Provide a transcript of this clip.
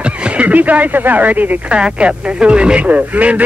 You guys are about ready to crack up. Now, who is this? Mindy.